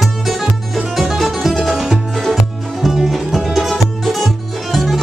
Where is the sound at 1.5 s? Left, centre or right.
Centre.